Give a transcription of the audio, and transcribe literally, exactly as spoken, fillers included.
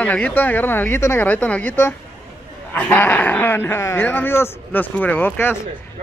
Nalguita, agarra nalguita, una agarradita nalguita. Ah, no. Miren, amigos, los cubrebocas.